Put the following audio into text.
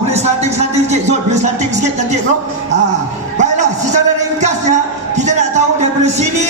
Boleh slanting-slanting sikit, Zul, boleh slanting sikit, cantik bro. Baiklah, secara ringkasnya kita nak tahu daripada sini.